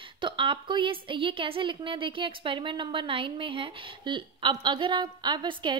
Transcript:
तो आपको ये कैसे लिखना है, देखिए एक्सपेरिमेंट नंबर 9 में है। अब अगर आप।